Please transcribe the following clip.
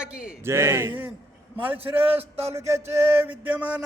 जय हिंद. माळशिरस तालुक्याचे विद्यमान.